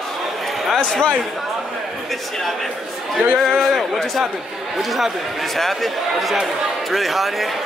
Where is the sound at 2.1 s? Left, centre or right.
Centre.